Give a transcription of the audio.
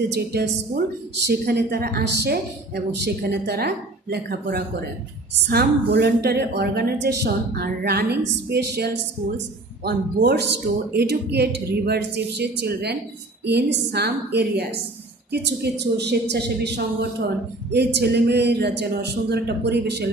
যেটা স্কুল, সেখানে তারা আসে এবং সেখানে তারা লেখাপড়া করে। Some voluntary organization are running special schools on boats to educate river gypsy children in some areas. কিছু কিছু স্বেচ্ছাসেবী সংগঠন এই ছেলেমেয়েরা যেন সুন্দর একটা পরিবেশে।